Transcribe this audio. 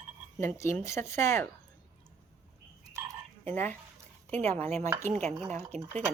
น้ำจิ้มแซ่บๆ เห็นนะ ถึงเดี๋ยวมาเลยมากินกัน กินนะ กินเพื่อกัน